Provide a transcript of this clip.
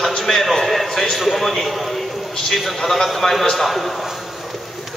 8名の選手とともに1シーズン戦ってまいりました。